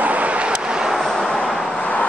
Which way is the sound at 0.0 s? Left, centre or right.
Right.